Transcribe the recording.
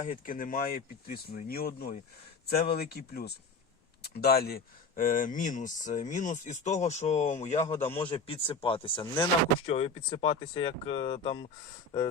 Ягідки немає підтрісненої, ні одної. Це великий плюс. Далі мінус. Мінус із того, що ягода може підсипатися. Не на кущові підсипатися, як там.